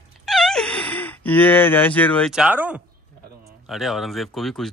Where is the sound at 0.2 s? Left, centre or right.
Centre.